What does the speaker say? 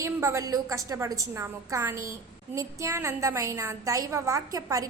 రేయింబవళ్ళు కష్టపడుచున్నాము. కానీ నిత్యానందమైన దైవవాక్య.